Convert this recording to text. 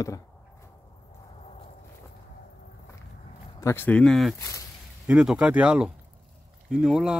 Μέτρα. Κοιτάξτε, είναι το κάτι άλλο. Είναι όλα.